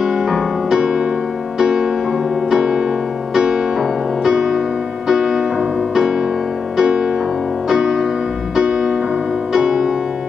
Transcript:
(no speech)